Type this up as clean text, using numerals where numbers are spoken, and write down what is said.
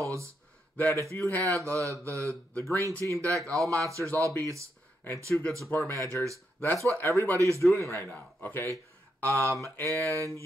That if you have the green team deck, all monsters, all beasts, and two good support managers, that's what everybody's doing right now, okay? And